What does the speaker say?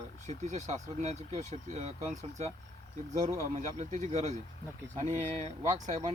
शेतीच्या शास्त्रज्ञाची किंवा शेती कन्सल्टचा एक जरूर, म्हणजे आपल्याला त्याची गरज आहे. आणि वाघ साहेबांनी.